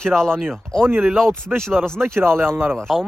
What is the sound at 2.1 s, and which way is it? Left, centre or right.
Speech, right.